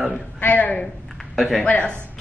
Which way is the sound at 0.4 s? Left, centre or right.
Left.